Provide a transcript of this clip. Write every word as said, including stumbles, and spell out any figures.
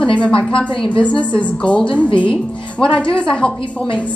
The name of my company and business is Golden V. What I do is I help people make